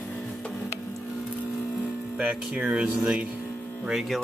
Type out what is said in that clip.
Back here is the regulator.